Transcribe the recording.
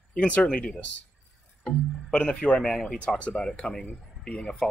You can certainly do this. But in the Fiore manual, he talks about it being a